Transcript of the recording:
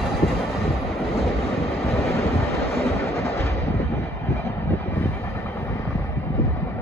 (no speech)